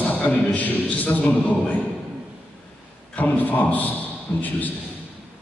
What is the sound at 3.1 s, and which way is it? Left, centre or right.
A man's voice, left.